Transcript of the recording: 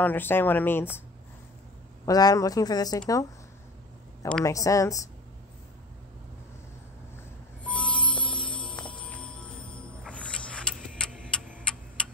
Understand what it means. Was Adam looking for the signal? That would make sense.